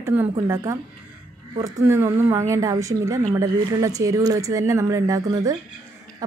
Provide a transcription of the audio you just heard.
പെട്ടെന്ന് നമുക്കുണ്ടാക്കാം. പുറത്തു നിന്നൊന്നും വാങ്ങേണ്ട ആവശ്യമില്ല. നമ്മുടെ വീട്ടിലുള്ള ചേരുവകൾ വെച്ച് തന്നെ നമ്മൾ ഉണ്ടാക്കുന്നത്.